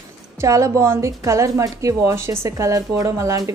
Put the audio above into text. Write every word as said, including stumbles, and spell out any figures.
చాలా బాగుంది. కలర్ మటుకి వాష్ చేస్తే కలర్ పోవడం అలాంటివి.